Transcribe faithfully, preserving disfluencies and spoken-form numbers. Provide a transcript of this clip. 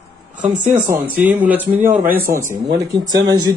خمسين سنتيم ولا ثمانية وأربعين سنتيم، ولكن الثمن جد.